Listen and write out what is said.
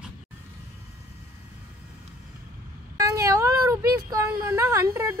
நாங்கள் எவ்வளோ ருபீஸ்க்கு வாங்கினோம்னா 100.